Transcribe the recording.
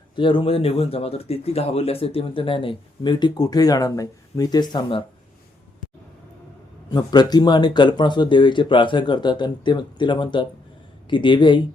तुझ्या रूममध्ये निघून जा. मात्र ती ती घाबरली असते. ती म्हणते, नाही नाही, मी ती कुठेही जाणार नाही, मी इथेच थांबणार. मग प्रतिमा आणि कल्पना सुद्धा देवीची प्रार्थना करतात आणि ते तिला म्हणतात की देवी आई.